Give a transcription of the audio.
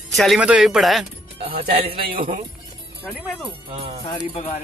46 में तो यही पड़ा है। हाँ 40 में ही हूँ। 40 में तू? हाँ। सारी बगा।